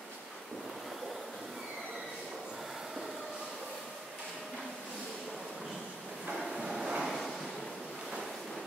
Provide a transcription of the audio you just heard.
(no speech)